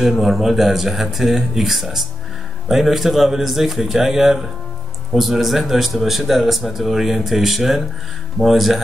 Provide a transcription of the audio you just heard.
نرمال در جهت X است. و این نکته قابل ذکره که اگر حضور ذهن داشته باشه، در قسمت orientation ما.